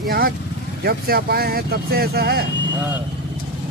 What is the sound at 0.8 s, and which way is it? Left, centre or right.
Speech, right.